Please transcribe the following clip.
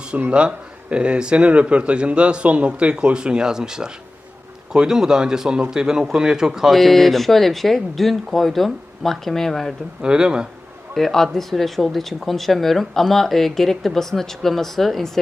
Konusunda senin röportajında son noktayı koysun yazmışlar. Koydun mu daha önce son noktayı? Ben o konuya çok hakim değilim. Şöyle bir şey, dün koydum, mahkemeye verdim. Öyle mi? Adli süreç olduğu için konuşamıyorum ama gerekli basın açıklaması.